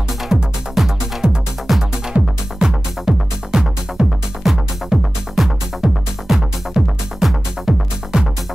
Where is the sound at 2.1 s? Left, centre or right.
Right.